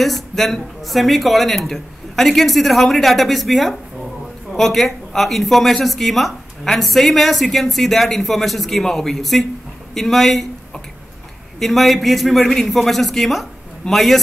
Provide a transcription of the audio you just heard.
This, then semicolon enter, and you can see that how many database we have. Okay, information schema, and same as you can see that information schema over here. See, in my PHPMadmin information schema,